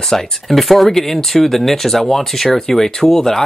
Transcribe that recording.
Sites. And before we get into the niches, I want to share with you a tool that I